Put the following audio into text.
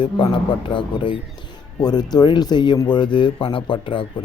பணப்பற்றாக்குறை, ஒரு தொழில் செய்யும் பொழுது பணப்பற்றாக்குறை.